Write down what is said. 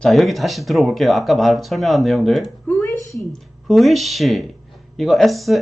자, 여기 다시 들어볼게요. 아까 설명한 내용들. Who is she? Who is she? 이거